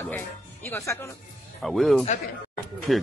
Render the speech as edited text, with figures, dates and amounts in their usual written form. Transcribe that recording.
Like, You gonna suck on them? I will. Okay. Here.